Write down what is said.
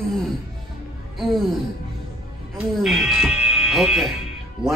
Okay.